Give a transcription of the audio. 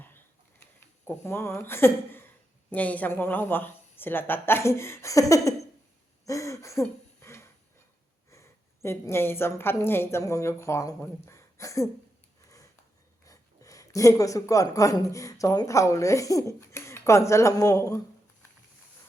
กกหม้อ ใหญ่ส่ำของเราบ่สิละตัดได้ เฮ็ดใหญ่ส่ำพันใหญ่ส่ำของเจ้าของพุ่น ใหญ่กว่าสุก้อนก้อนสองเท่าเลย ก้อนสละโม